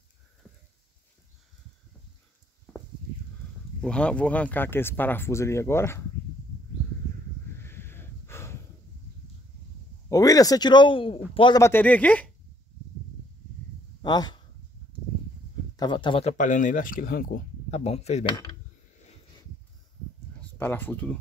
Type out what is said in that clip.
Vou arrancar aqueles parafusos ali agora. Ô William, você tirou o pó da bateria aqui? Ah. Tava atrapalhando ele, acho que ele arrancou. Tá bom, fez bem. Os parafusos tudo.